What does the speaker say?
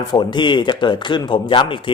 ฝนที่จะเกิดขึ้นผมย้ำอีกที